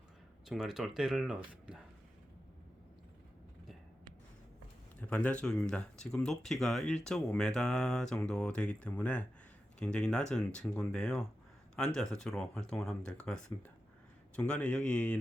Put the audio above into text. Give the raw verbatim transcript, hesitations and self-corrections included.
중간에 쫄대를 넣었습니다. 네. 네, 반대쪽입니다. 지금 높이가 일 점 오 미터 정도 되기 때문에 굉장히 낮은 층고인데요. 앉아서 주로 활동을 하면 될 것 같습니다. 중간에 여기.